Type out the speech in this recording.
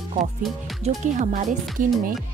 Coffee, जो कि हमारे स्किन में।